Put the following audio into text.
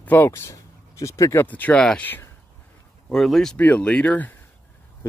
Folks, just pick up the trash, or at least be a leader.